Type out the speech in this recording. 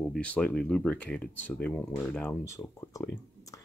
Will be slightly lubricated so they won't wear down so quickly.